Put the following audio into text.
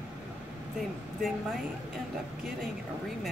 They might end up getting a remake.